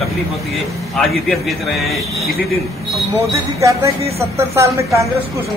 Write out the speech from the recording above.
तकलीफ होती है। आज ये देश बेच रहे हैं किसी दिन। मोदी जी कहते हैं कि 70 साल में कांग्रेस कुछ।